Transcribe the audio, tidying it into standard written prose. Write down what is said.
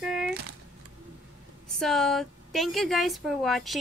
So, thank you guys for watching.